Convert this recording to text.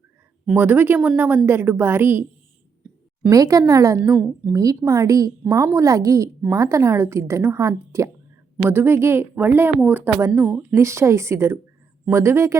ಮದುವೆಗೆ ಮುನ್ನ ಒಂದೆರಡು ಬಾರಿ ಮೇಘನಾಳನ್ನು ಮೀಟ್ ಮಾಡಿ ಮಾಮೂಲಾಗಿ ಮಾತನಾಡುತ್ತಿದ್ದನು ಆದಿತ್ಯ. ಮದುವೆಗೆ ಒಳ್ಳೆಯ ಮುಹೂರ್ತವನ್ನು ನಿಶ್ಚಯಿಸಿದರು. ಮದುವೆ.